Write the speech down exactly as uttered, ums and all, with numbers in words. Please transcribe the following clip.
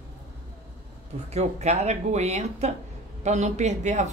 Porque o cara aguenta para não perder a